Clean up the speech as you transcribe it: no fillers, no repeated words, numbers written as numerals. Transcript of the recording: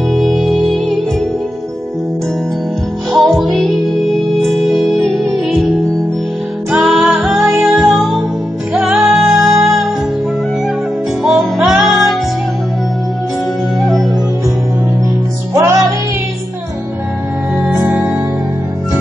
Holy are you, Lord God Almighty. 'Cause what is the Lamb?